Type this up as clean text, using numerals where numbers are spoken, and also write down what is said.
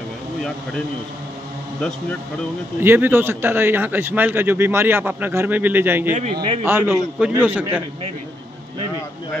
वो यहाँ खड़े नहीं हो सकते, 10 मिनट खड़े होंगे तो। ये भी तो हो सकता था यहाँ का स्माइल का जो बीमारी आप अपना घर में भी ले जाएंगे और लोग कुछ भी हो सकता है। Maybe.